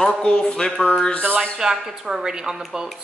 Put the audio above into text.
Snorkel, flippers. The life jackets were already on the boat.